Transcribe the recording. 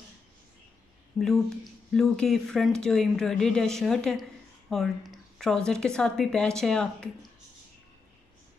Blue की front जो embroidered है शर्ट है और ट्राउज़र के साथ भी पैच है आपके।